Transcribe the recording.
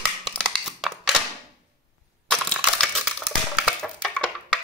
(no speech)